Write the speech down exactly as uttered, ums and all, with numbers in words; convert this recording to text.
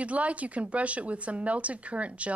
If you'd like, you can brush it with some melted currant jelly.